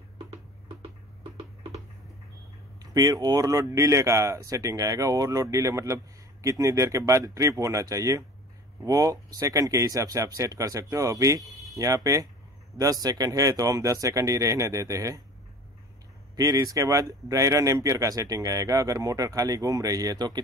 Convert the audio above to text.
फिर overload delay का setting आएगा। ओवरलोड डिले मतलब कितनी देर के बाद ट्रिप होना चाहिए, वो सेकंड के हिसाब से आप सेट कर सकते हो। अभी यहाँ पे 10 सेकंड है तो हम 10 सेकंड ही रहने देते हैं। फिर इसके बाद dry run ampere का सेटिंग आएगा। अगर मोटर खाली घूम रही है तो।